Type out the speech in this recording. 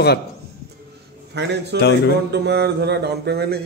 টকাত? ফাইনেন্সত এইখন তোমাৰ ধৰা ডাউন পে'মেণ্ট।